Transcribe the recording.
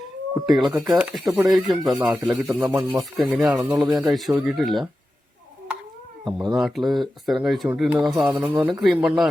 കുട്ടികൾക്കൊക്കെ ഇഷ്ടപ്പെടുമായിരിക്കും. ഇപ്പം നാട്ടിൽ കിട്ടുന്ന ബൺമസ്ക് എങ്ങനെയാണെന്നുള്ളത് ഞാൻ കഴിച്ചു നോക്കിയിട്ടില്ല. നമ്മുടെ നാട്ടിൽ സ്ഥിരം കഴിച്ചുകൊണ്ടിരുന്ന സാധനം എന്ന് പറഞ്ഞാൽ ക്രീം ബണ്ണാണ്.